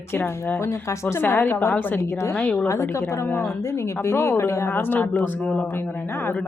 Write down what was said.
அடிக்கிறாங்க, கொஞ்சம் ஒரு சாரீ ஃபால்ஸ் அடிக்கிறாங்கன்னா எவ்வளோ அடிக்கிறாங்க, அதுக்கப்புறமா வந்து நீங்கள் பெரிய அப்புறம் ஒரு நார்மல் ப்ளவுஸுக்கு எவ்வளோ வாங்குறாங்க, ஒரு.